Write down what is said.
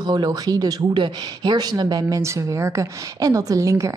Neurologie, dus hoe de hersenen bij mensen werken. En dat de linker.